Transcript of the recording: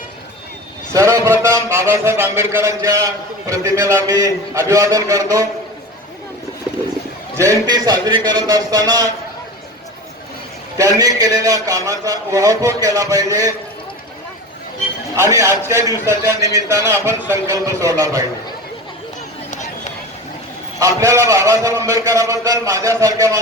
सर्वप्रथम बाबासाहेब आंबेडकरांच्या प्रतिमेला मी अभिवादन करतो. जयंती साजरी करत असताना त्यांनी केलेल्या कामाचा उहापोह केला पाहिजे आणि आजच्या दिवसाच्या निमित्तानं आपण संकल्प सोडला पाहिजे. आपल्याला बाबासाहेब आंबेडकरांबद्दल माझ्यासारख्या.